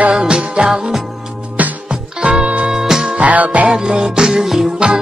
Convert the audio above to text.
Tell me, darling, how badly do you want?